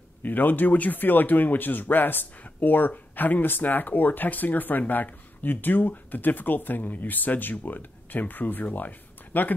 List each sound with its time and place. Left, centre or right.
0.2 s speech: left